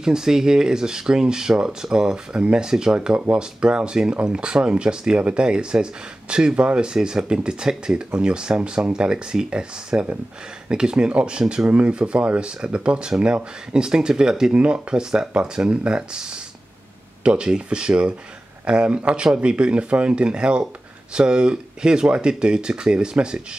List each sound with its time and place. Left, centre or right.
0.0 s speech: centre